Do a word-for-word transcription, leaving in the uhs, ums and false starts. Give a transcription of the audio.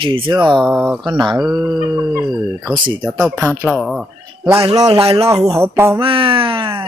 Chỉ chứ có nào có gì cho tao phán lo lại lo lại lo hú hậu bao mà.